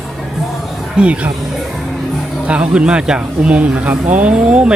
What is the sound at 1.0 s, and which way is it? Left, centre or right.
Speech, centre.